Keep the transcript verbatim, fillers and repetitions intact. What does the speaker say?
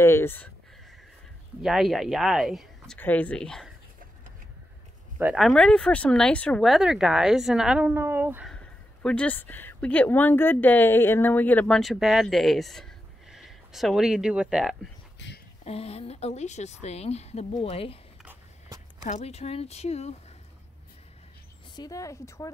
Days. Yay, yay, yay. It's crazy. But I'm ready for some nicer weather, guys. And I don't know. We're just, we get one good day and then we get a bunch of bad days. So what do you do with that? And Alicia's thing, the boy, probably trying to chew. See that? He tore